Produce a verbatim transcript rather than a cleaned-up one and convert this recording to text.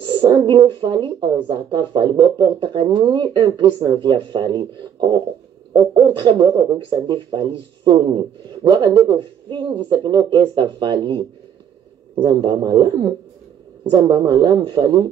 Sans bino, Fally ozalaka Fally, boportaka ni un plus na vie ya Fally. Or au contraire, boyaka kokokisa nde Fally soni, boyaka nde kofingisa mpena orchestre Fally. Nzambe ya malamu, Nzambe ya malamu, Fally.